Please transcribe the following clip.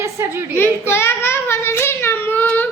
చేస్తారు చూడు. మేము కూరగాయలు తిన్నాము.